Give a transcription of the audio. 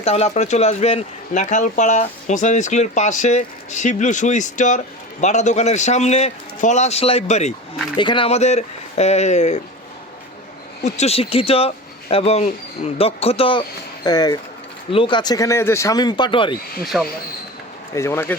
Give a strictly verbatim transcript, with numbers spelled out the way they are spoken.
তাহলে আপনারা চলে আসবেন নাখালপাড়া হোসেন স্কুলের পাশে শিবলু শু স্টোর, বাটা দোকানের সামনে, পলাশ লাইব্রেরি। এখানে আমাদের উচ্চশিক্ষিত এবং দক্ষত লোক আছে এখানে, যে শামীম পাটোয়ারি। ইনশাআল্লাহ। এই যে ওনাকে।